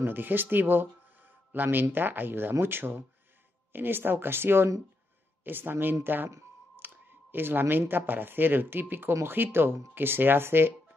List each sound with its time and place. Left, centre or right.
0.0 s speech: right
6.8 s clicking: right
7.9 s speech: right